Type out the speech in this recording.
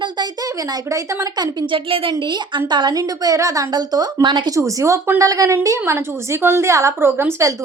అయితే వినాయకుడు అయితే మనకు కనిపించట్లేదండి. అంత అలా నిండిపోయారు ఆ దండలతో. మనకి చూసి ఒప్పుకుండాలి కానండి, మనం చూసి కొలది అలా ప్రోగ్రామ్స్ వెళ్తూ.